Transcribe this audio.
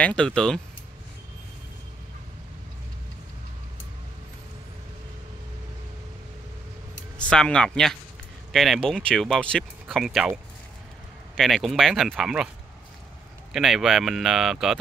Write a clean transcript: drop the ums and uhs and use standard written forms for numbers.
Bán tư tưởng. Sam Ngọc nha. Cây này 4 triệu bao ship không chậu. Cây này cũng bán thành phẩm rồi. Cái này về mình cỡ.